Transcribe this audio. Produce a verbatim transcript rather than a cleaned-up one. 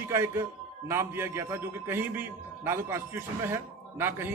का एक नाम दिया गया था, जो कि कहीं भी ना तो कॉन्स्टिट्यूशन में है, ना कहीं।